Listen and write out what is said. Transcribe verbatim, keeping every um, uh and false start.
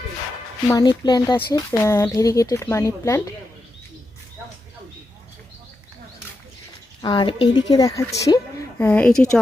Money plant আছে, variegated money plant. আর এইদিকে দেখাচ্ছি এটি।